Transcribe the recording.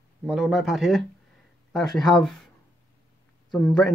My little notepad here, I actually have some written